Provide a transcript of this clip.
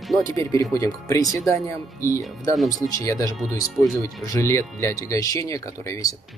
Ну а теперь переходим к приседаниям, и в данном случае я даже буду использовать жилет для отягощения, который весит